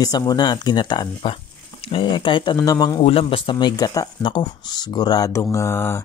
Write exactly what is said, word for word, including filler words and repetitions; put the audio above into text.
Isa mo na at ginataan pa. Eh, kahit ano namang ulam basta may gata, nako, siguradong uh,